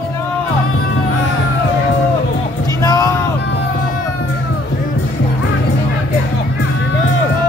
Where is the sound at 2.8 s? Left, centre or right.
Centre.